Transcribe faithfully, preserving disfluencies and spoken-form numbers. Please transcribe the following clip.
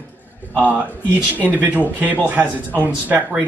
Uh, each individual cable has its own spec rating.